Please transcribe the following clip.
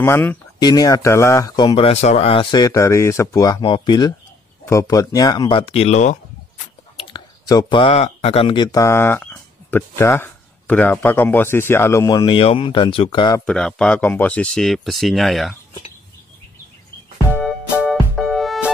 Teman, ini adalah kompresor AC dari sebuah mobil, bobotnya 4 kilo. Coba akan kita bedah berapa komposisi aluminium dan juga berapa komposisi besinya ya.